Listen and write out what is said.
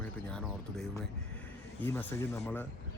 സമയത്ത് ഞാൻ ഓർത്തു, ദൈവമേ, ഈ മെസ്സേജ് നമ്മൾ